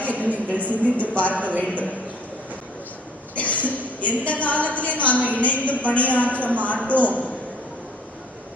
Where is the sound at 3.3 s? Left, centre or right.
Left.